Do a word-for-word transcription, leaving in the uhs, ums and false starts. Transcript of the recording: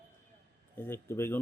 এই যে একটি বেগুন।